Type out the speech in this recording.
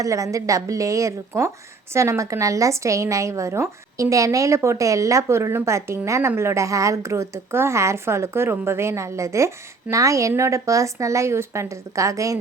அதில் வந்து double layer இருக்கும். ஸோ நமக்கு நல்லா ஸ்ட்ரெயின் ஆகி வரும். இந்த எண்ணெயில் போட்ட எல்லா பொருளும் பார்த்திங்கன்னா நம்மளோட ஹேர் க்ரோத்துக்கும் ஹேர் ஃபாலுக்கும் ரொம்பவே நல்லது. நான் என்னோடய பர்ஸ்னலாக யூஸ் பண்ணுறதுக்காக.